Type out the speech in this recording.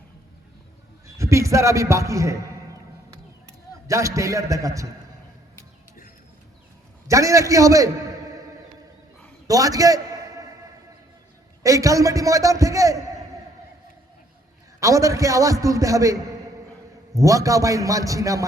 Picture अभी বাকি है, জাস্ট ট্রেলার দেখাচ্ছে, জানি না কি হবে। তো আজকে এই কালমাটি ময়দান থেকে আমাদেরকে আওয়াজ তুলতে হবে, ওয়াকফ আইন মানছি না।